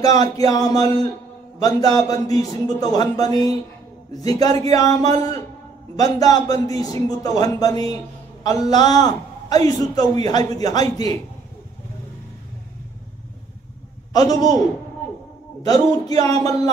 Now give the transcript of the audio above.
ज़कात की अमल बंदा बंदी सिंगबु तौहनबनी, ज़िक्र की अमल बंदा बंदी सिंगबु तौहनबनी। अल्लाह ऐसु तौवी हाइबदी हाइदे। अदुबु दरूद की अमल।